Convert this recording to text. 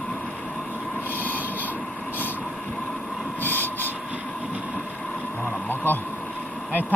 Vámonos, mocos. Esta.